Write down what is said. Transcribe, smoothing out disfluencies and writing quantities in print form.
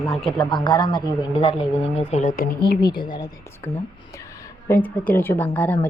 మార్కెట్లో బంగారం మరియు వెండి ధరలు ఏ విధంగా సేల్ అవుతున్నాయి, ఈ వీడియో ద్వారా తెలుసుకుందాం. ఫ్రెండ్స్, ప్రతిరోజు బంగారం.